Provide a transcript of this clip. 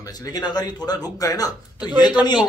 Match. लेकिन अगर ये थोड़ा रुक गए ना तो ये तो नहीं।